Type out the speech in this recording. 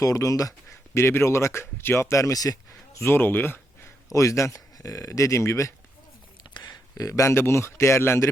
Sorduğunda birebir olarak cevap vermesi zor oluyor. O yüzden dediğim gibi ben de bunu değerlendirip.